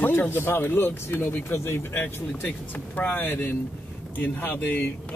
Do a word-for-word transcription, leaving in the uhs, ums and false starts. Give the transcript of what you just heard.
In terms of how it looks, you know, because they've actually taken some pride in in how they.